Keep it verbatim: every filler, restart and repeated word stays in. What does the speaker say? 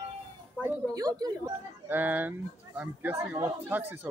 And I'm guessing our taxi's.